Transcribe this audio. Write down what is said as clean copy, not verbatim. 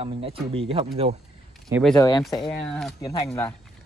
Mình đã trừ bì cái hộc rồi. Thì bây giờ em sẽ tiến hành là